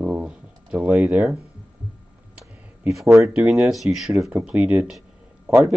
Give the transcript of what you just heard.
Little delay there. Before doing this, you should have completed quite a bit.